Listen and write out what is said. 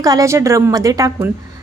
काल्याच्या ड्रममध्ये टाकून.